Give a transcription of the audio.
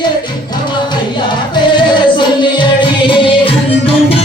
அம்மா ஐயா பேர சொல்லியடி.